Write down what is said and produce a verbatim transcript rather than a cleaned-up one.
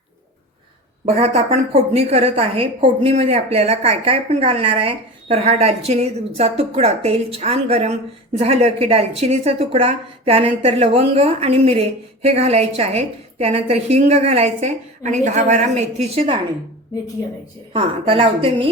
बघा, आता आपण फोडणी करत आहे. फोडणीमध्ये आपल्याला काय काय आपण घालणार आहे, तर हा दालचिनीचा तुकडा, तेल छान गरम झालं की दालचिनीचा तुकडा, त्यानंतर लवंग आणि मिरे हे घालायचे आहे. त्यानंतर हिंग घालायचे आणि दहा बारा मेथीचे दाणे. मेथी घालायची. हां, आता लावते मी.